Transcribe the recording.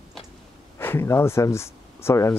I mean, honestly, I'm just sorry, I'm